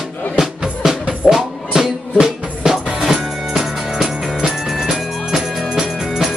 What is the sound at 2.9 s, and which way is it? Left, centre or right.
Music, centre.